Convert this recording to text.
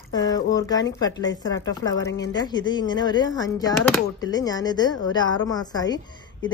Organic fertiliser ആട്ടോ ഫ്ലവറിങ്ങിന്റെ. ഇത് ഇങ്ങനെ ഒരു 5-6 ബോട്ടിൽ ഞാനിത് ഒരു 6 മാസമായി ഇത്.